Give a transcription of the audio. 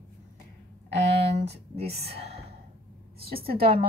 And this, it's just a